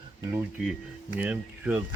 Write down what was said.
Ludzi nie.